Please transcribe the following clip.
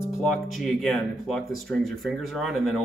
Pluck G again, pluck the strings your fingers are on, and then